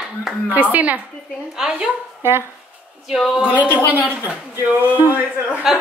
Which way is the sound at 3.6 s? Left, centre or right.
Right.